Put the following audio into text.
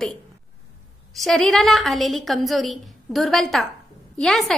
शरीराला आलेली कमजोरी, दुर्बलता यासाठी.